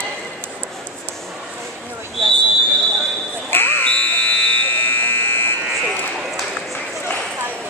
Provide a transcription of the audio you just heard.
I didn't hear what you guys said.